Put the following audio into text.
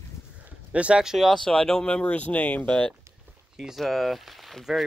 This actually also, I don't remember his name, but he's a very